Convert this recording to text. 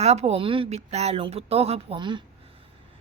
ครับผมปิดตาหลวงปู่โต๊ะครับผม